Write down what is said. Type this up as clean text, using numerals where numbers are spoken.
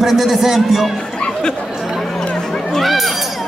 Prendete esempio.